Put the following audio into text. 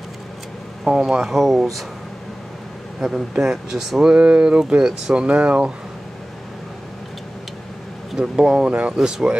All my holes have been bent just a little bit, so now they're blowing out this way.